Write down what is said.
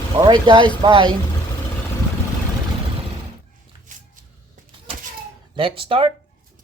Alright guys, bye! Let's start!